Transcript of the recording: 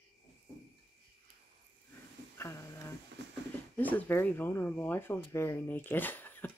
I don't know. This is very vulnerable. I feel very naked.